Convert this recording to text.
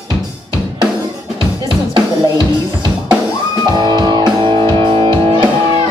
This one's for the ladies.